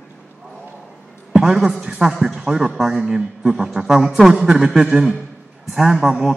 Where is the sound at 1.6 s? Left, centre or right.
Centre.